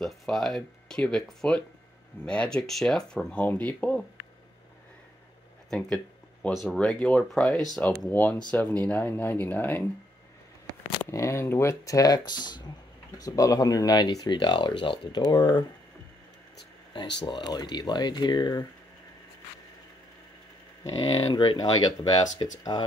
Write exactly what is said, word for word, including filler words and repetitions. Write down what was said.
The five cubic foot Magic Chef from Home Depot. I think it was a regular price of one seventy-nine ninety-nine, and with tax, it's about a hundred ninety-three dollars out the door. It's a nice little L E D light here. And right now I got the baskets out.